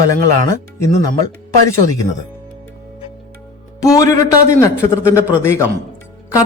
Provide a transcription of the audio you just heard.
ഫലങ്ങളാണ് ഇന്ന് നമ്മൾ പരിശോധിക്കുന്നത്. പൂരുരുട്ടാതി നക്ഷത്രത്തിന്റെ പ്രതീകം.